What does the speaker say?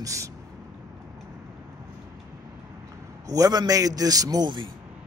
Whoever made this movie,